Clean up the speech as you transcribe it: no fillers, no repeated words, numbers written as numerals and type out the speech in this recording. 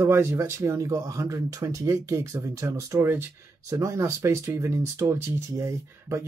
Otherwise, you've actually only got 128 gigs of internal storage, so not enough space to even install GTA, but